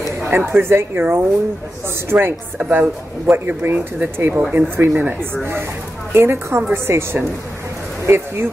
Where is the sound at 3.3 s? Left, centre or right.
Right.